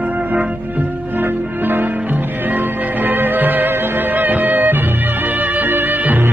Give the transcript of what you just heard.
(no speech)